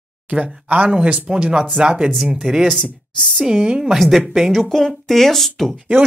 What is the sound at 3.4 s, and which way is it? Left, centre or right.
Speech, right.